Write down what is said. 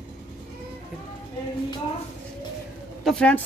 तो फ्रेंड्स।